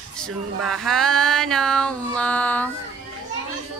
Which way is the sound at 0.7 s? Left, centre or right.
Centre.